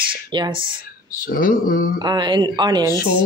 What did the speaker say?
Yes. So, And onions.